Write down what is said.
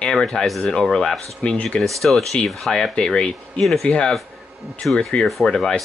amortizes and overlaps, which means you can still achieve high update rate even if you have 2 or 3 or 4 devices.